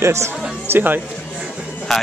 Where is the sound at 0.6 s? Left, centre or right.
Right.